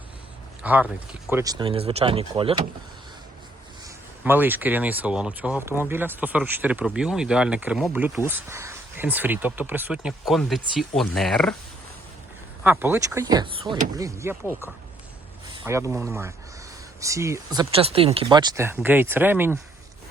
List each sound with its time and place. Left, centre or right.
0.6 s speech: centre
3.8 s speech: centre
12.6 s speech: centre
13.9 s speech: centre
15.5 s speech: centre